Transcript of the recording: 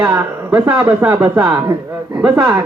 बसा बसा बसा बसा.